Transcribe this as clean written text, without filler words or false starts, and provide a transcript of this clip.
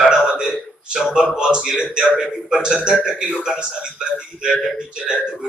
शाळामध्ये 100 कॉल्स गेले, त्यापैकी 75% लोकांनी सांगितलं की या ज्या टीचर आहेत.